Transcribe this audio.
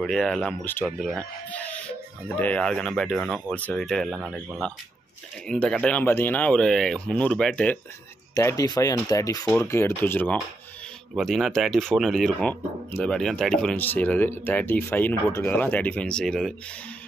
அப்படியே எல்லாம் முடிச்சுட்டு வந்துடுவேன். வந்துட்டு யாருக்கு என்ன பேட்டு வேணும், ஹோல்சேல் ரேட்டு எல்லாம் கான்டாக்ட் பண்ணலாம். இந்த கட்டையெல்லாம் பார்த்தீங்கன்னா ஒரு 300 பேட்டு 35 அண்ட் 34க்கு எடுத்து வச்சுருக்கோம். பார்த்தீங்கன்னா 34ன்னு எழுதியிருக்கும். இந்த பேட்டெல்லாம் 34 இன்ச் செய்கிறது, 35ன்னு போட்டிருக்கிறதெல்லாம் 35 இன்ச் செய்கிறது.